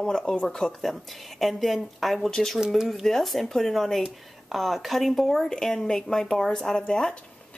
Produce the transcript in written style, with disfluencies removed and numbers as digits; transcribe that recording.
Want to overcook them. And then I will just remove this and put it on a cutting board and make my bars out of that.